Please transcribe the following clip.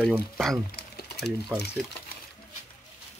Hay un pan, hay un pancito.